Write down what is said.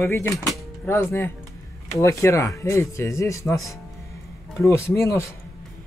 Мы видим разные локера. Видите, здесь у нас плюс-минус.